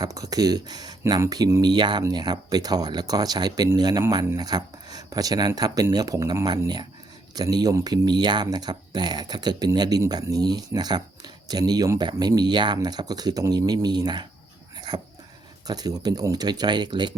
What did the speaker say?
ครับก็คือนำพิมพ์มีย่ามเนี่ยครับไปถอดแล้วก็ใช้เป็นเนื้อน้ำมันนะครับ เพราะฉะนั้นถ้าเป็นเนื้อผงน้ำมันเนี่ยจะนิยมพิมพ์มีย่ามนะครับ แต่ถ้าเกิดเป็นเนื้อดินแบบนี้นะครับ จะนิยมแบบไม่มีย่ามนะครับ ก็คือตรงนี้ไม่มีนะครับ ก็ถือว่าเป็นองค์จ้อยๆเล็กๆ